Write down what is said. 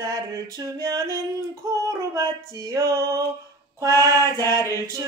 과자를 주면은 코로 받지요. 과자를.